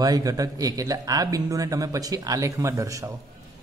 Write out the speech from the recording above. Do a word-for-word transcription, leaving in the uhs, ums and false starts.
Y ઘટક એક. એટલે આ બિંદુને તમે પછી આલેખમાં દર્શાવો.